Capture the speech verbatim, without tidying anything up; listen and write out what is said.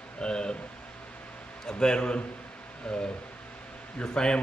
Uh, a veteran, uh, your family.